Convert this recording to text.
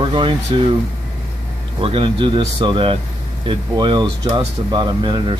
We're going to do this so that it boils just about a minute or